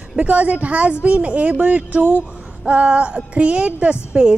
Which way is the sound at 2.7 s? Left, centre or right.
Right.